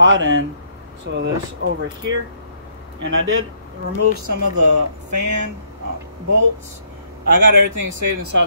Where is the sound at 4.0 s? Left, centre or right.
Right.